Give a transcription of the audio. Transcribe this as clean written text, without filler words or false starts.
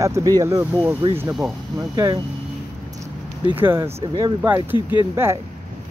Have to be a little more reasonable, okay? Because if everybody keep getting back,